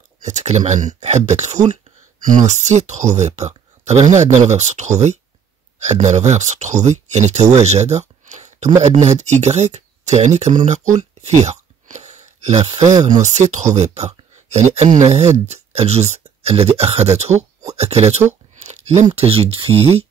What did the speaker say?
نتكلم عن حبة الفول، ne s'y trouvait pas. طبعا هنا عندنا le verbe se trouver، عندنا le verbe se trouver يعني تواجد، ثم عندنا هاد y تعني كما نقول فيها. La fève ne s'y trouvait pas، يعني أن هاد الجزء الذي أخذته وأكلته لم تجد فيه.